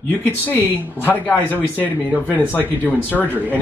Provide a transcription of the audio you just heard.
You could see, a lot of guys always say to me, you know, Vin, it's like you're doing surgery. And